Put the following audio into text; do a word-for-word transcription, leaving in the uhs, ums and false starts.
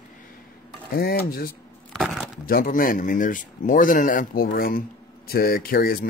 And just dump them in. I mean, there's more than an ample room to carry as many.